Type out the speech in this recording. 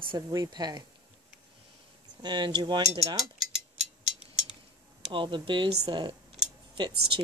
Of WePay. And you wind it up, all the booze that fits to